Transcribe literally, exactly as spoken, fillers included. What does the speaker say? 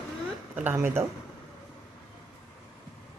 একটা হামি দাও।